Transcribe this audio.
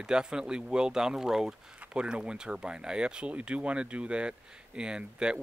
Definitely will down the road put in a wind turbine. I absolutely do want to do that, and that.